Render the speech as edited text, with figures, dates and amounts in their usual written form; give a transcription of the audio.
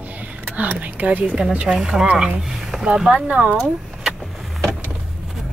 Oh my god, he's gonna try and come to me. Baba, no.